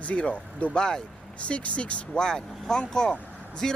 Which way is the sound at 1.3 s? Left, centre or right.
Left.